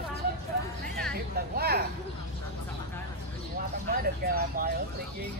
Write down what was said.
Quá. Qua tao mới được mời huấn luyện viên.